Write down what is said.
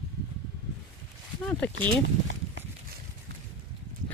Ну, такі.